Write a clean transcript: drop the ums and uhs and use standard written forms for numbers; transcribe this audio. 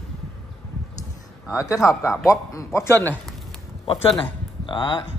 Đấy, kết hợp cả bóp chân này, bóp chân này. Đấy.